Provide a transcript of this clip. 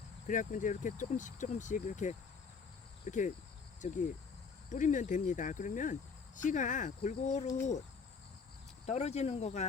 그래갖고 이제 이렇게 조금씩 조금씩 이렇게 저기 뿌리면 됩니다. 그러면 씨가 골고루 떨어지는 거가.